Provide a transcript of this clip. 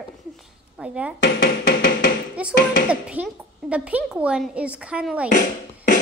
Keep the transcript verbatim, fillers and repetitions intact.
Like that. This one, the pink, the pink one is kind of like.